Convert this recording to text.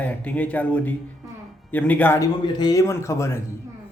Acting ચાલુ હતી. એમની ગાડીમાં બેઠા એ મને ખબર હતી.